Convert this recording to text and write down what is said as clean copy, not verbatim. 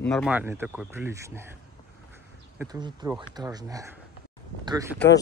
Нормальный такой, приличный. Это уже трехэтажный. Трехэтажный.